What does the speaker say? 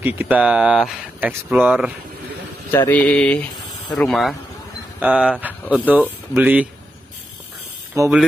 Kita explore cari rumah untuk beli, mau beli.